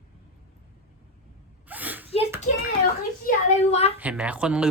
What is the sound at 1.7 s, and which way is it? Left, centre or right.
Gasp, centre.